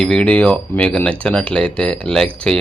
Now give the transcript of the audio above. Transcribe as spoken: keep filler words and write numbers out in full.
ఈ వీడియో మీకు నచ్చినట్లయితే లైక్ చేయండి.